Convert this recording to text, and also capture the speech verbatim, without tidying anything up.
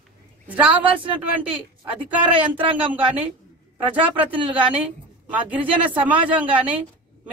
రావాల్సినటువంటి అధికార యంత్రాంగం కానీ, ప్రజాప్రతినిధులు కానీ, మా గిరిజన సమాజం కానీ.